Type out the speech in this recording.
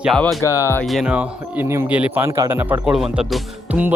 ಯಾವಾಗ ಏನು ನಿಮಗೆ ಇಲ್ಲಿ ಪಾನ್ ಕಾರ್ಡನ್ನು ಪಡ್ಕೊಳ್ಳುವಂಥದ್ದು ತುಂಬ.